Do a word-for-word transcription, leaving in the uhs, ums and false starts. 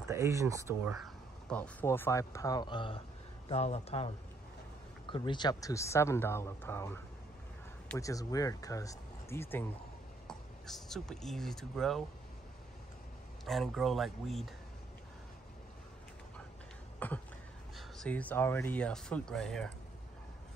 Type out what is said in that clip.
The Asian store, about four or five pound, uh, dollar pound, could reach up to seven dollar pound, which is weird because these things super easy to grow and grow like weed. See, it's already uh, fruit right here.